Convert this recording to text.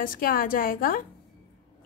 क्या आ जाएगा?